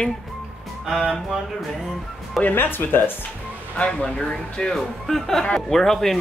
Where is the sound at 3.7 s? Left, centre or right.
Left.